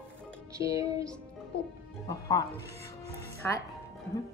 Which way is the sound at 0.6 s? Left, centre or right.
Centre.